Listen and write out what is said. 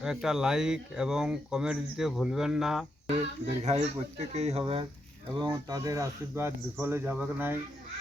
একটা লাইক এবং কমেন্ট দিতে ভুলবেন না। দীর্ঘায়ু প্রত্যেকেই হবে এবং তাদের আশীর্বাদ বিফলে যাবে নাই।